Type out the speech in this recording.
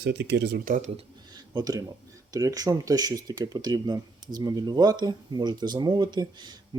Все-таки результат от отримав. То якщо вам те щось таке потрібно змоделювати, можете замовити.